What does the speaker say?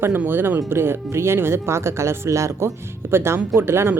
பண்ணும்போது நம்மளுக்கு பிரியாணி வந்து பார்க்க கலர்ஃபுல்லாக இருக்கும். இப்போ தம் போட்டுலாம் நம்ம.